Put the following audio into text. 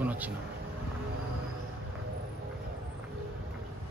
వచ్చిన.